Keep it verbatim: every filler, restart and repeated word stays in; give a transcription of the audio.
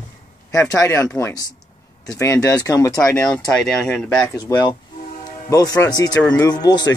Have tie down points. This van does come with tie down, tie down here in the back as well. Both front seats are removable, so if